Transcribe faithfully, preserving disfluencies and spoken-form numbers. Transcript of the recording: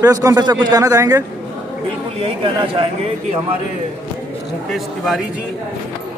Press conference से कुछ कहना चाहेंगे? बिल्कुल यही कहना चाहेंगे कि हमारे मुकेश तिवारी जी।